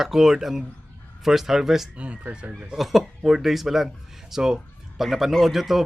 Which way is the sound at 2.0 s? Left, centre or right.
Centre.